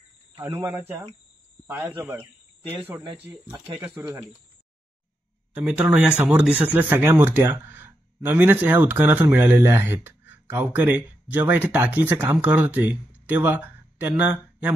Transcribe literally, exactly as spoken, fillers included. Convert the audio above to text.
हनुमानाच्या पायाजवळ तेल सोडण्याची आख्यायिका सुरू झाली. तर मित्रांनो, ह्या समोर दिसतल्या सगळ्या मूर्त्या नवीनच ह्या उत्खननातून मिळालेल्या आहेत. गावकरे जेव्हा इथे टाकीचं काम करत होते तेव्हा त्यांना या.